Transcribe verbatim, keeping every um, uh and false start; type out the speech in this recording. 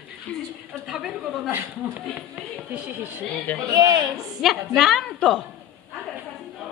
食べることない。ひしひし。 Yes. いや、なんと。